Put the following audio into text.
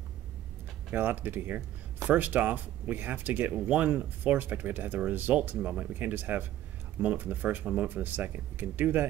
We got a lot to do here. First off, we have to get one force vector. We have to have the resultant moment. We can't just have a moment from the first, one moment from the second. You can do that.